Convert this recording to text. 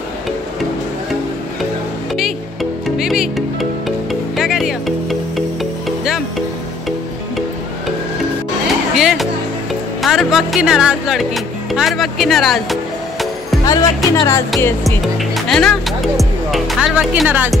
बीबी क्या कर रही हो? जंप। ये हर वक्त की नाराज लड़की, हर वक्त की नाराज, हर वक्त की नाराजगी है इसकी, है ना? हर वक्त की नाराजगी।